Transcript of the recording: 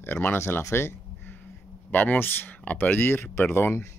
Hermanas en la fe, vamos a pedir perdón.